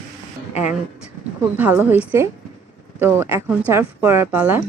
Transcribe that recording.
And খুব ভালো হয়েছে। তো এখন সার্ভ করার পালা।